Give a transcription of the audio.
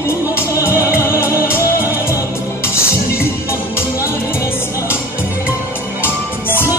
Şirin mahnılardasan.